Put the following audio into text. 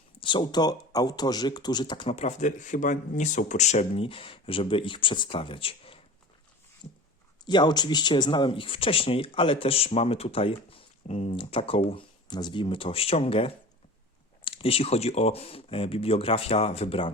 Są to autorzy, którzy tak naprawdę chyba nie są potrzebni, żeby ich przedstawiać. Ja oczywiście znałem ich wcześniej, ale też mamy tutaj taką, nazwijmy to, ściągę, jeśli chodzi o bibliografia wybrana.